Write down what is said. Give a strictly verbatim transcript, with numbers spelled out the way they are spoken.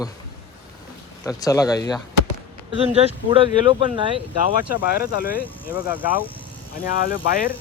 तर चला काय या. अजून जस्ट पुढं गेलो पण नाही, गावाच्या बाहेरच आलोय. हे बघा गाव आणि आलो बाहेर.